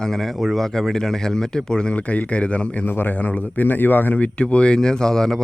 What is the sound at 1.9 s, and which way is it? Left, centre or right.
Speech, left.